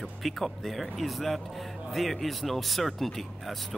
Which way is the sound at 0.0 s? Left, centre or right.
Centre.